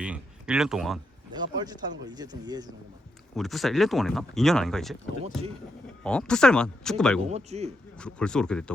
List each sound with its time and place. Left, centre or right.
0.0 s speech: centre
1.3 s speech: centre
3.3 s speech: centre
6.0 s speech: centre
7.2 s a man's voice: centre
7.9 s speech: centre